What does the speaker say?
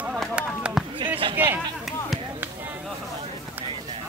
Finish this game.